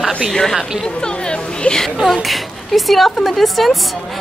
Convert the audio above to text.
Happy, you're happy. I'm so happy. Look, do you see it off in the distance?